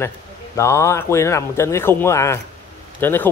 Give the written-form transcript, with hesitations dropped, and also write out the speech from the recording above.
Đó, ắc quy nó nằm trên cái khung đó à, trên cái khung.